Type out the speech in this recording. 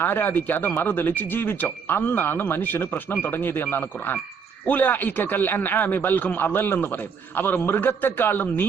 ആരാധിക്കാതെ മറുതലിച്ച് ജീവിച്ചോ, അന്നാണ് മനുഷ്യന് പ്രശ്നം തുടങ്ങിയത് എന്നാണ് ഖുർആൻ. ഉലായിക കൽ അൻആമി ബൽഹും അളൽ എന്ന് പറയും. അവർ മൃഗത്തെക്കാളും.